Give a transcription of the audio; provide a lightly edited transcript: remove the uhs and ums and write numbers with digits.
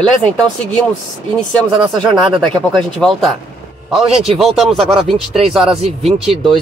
Beleza? Então seguimos, iniciamos a nossa jornada. Daqui a pouco a gente volta. Bom, gente, voltamos agora 23 horas e 22